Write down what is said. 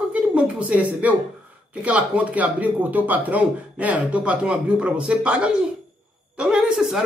Aquele banco que você recebeu, que aquela conta que abriu com o teu patrão, né? O teu patrão abriu para você, paga ali. Então não é necessário.